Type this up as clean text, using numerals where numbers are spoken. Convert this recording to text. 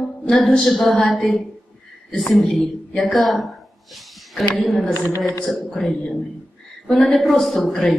На дуже багатій землі, яка країна називається Україною. Вона не просто Україна.